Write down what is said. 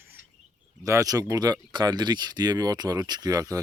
Daha çok burada kaldirik diye bir ot var. O çıkıyor arkadaşlar.